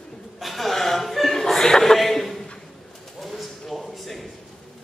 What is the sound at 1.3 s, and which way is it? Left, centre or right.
Chuckle, centre.